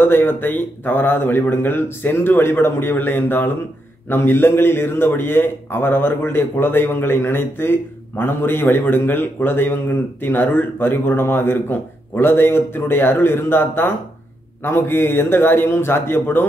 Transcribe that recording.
குலதெய்வத்தை தவறாது வழிபடுங்கள். சென்று வழிபட முடியவில்லை என்றாலும் நம் இல்லங்களில் இருந்தபடியே அவரவர்களுடைய குலதெய்வங்களை நினைத்து மனமுருகி வழிபடுங்கள். குலதெய்வத்தின் அருள் பரிபூர்ணமாக இருக்கும். குலதெய்வத்தினுடைய அருள் இருந்தால் தான் நமக்கு எந்த காரியமும் சாத்தியப்படும்.